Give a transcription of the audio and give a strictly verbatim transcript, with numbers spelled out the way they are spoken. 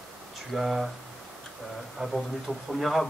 Tu as euh, abandonné ton premier amour.